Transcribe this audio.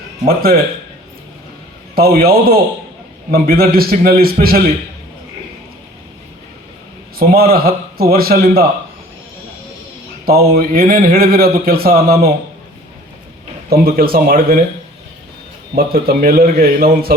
ಮತ್ತು ತಾವು ಯಾವುದೋ ನಮ್ಮ ಬೀದರ್ ಡಿಸ್ಟ್ರಿಕ್ಟ್ನಲ್ಲಿ ಸ್ಪೆಷಲಿ ಸುಮಾರು 10 ವರ್ಷದಿಂದ ತಾವು ಏನೇನು ಹೇಳಿದಿರಿ, ಅದು ಕೆಲಸ ನಾನು ತಮ್ಮದು ಕೆಲಸ ಮಾಡಿದ್ದೇನೆ. ಮತ್ತು ತಮ್ಮೆಲ್ಲರಿಗೆ ಇನ್ನೂ ಒಂದು ಸಲ.